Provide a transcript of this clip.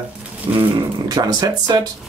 Ein kleines Headset.